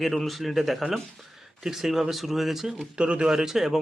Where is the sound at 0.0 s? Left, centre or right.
Centre.